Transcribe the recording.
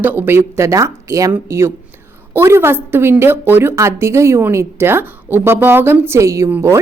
ഉപയുക്തത MU. ഒരു വസ്തുവിന്റെ ഒരു അധിക യൂണിറ്റ് ഉപഭോഗം ചെയ്യുമ്പോൾ.